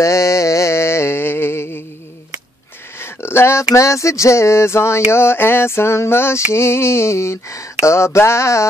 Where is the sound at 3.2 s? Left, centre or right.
Left.